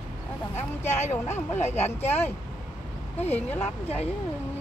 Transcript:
Đàn ông trai đồ nó không có lại gần chơi, nó hiền dữ lắm, chơi với.